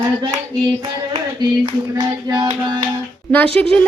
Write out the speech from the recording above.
अर्धांगी पार्वती सुमनांच्या माळा. नाशिक जिल्हा.